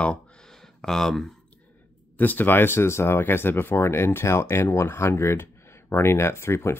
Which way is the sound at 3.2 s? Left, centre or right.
Left.